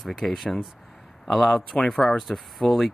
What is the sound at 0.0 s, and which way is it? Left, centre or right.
Speech, centre.